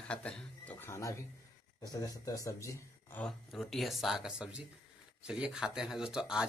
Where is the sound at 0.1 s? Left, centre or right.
Centre.